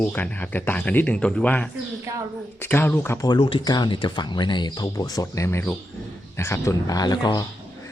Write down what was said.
กันนะครับแต่ต่างกันนิดหนึ่งตรงที่ว่า ซึ่งมี9ลูก 9 ลูกครับเพราะว่าลูกที่9เนี่ยจะฝังไว้ในพระอุโบสถนะไหมลูกนะครับต้นบาแล้วก็